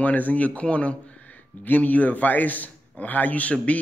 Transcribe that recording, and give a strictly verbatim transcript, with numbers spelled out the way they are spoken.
One is in your corner giving you advice on how you should be.